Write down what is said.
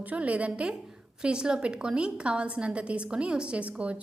లేదంటే ఫ్రిడ్జ్లో పెట్టుకొని కావాల్సినంత తీసుకొని యూస్ చేసుకోవచ్చు.